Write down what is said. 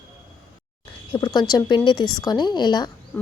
ఇప్పుడు కొంచెం పిండి తీసుకొని ఇలా.